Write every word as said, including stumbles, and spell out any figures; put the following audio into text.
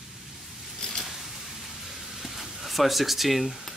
five sixteen.